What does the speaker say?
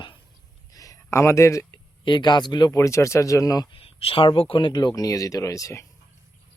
আমাদের এই গাছগুলো পরিচর্যার জন্য সার্বক্ষণিক লোক নিয়োজিত রয়েছে।